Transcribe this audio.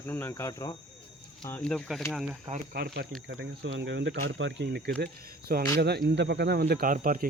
நாங்கள் காட்டுறோம். இந்த பக்கம் காட்டுங்க, அங்கே கார் பார்க்கிங் காட்டுங்க. ஸோ அங்கே வந்து கார் பார்க்கிங் நிற்குது. ஸோ அங்கே தான் இந்த பக்கம் தான் வந்து கார் பார்க்கிங்.